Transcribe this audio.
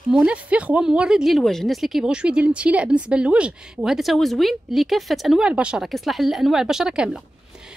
منفخ ومورد للوجه، الناس اللي كيبغيو شوية ديال الامتلاء بالنسبة للوجه، وهذا تا هو زوين لكافة أنواع البشرة، كيصلح لانواع البشرة كاملة.